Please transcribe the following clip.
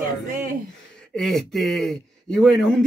Sí. Y bueno, un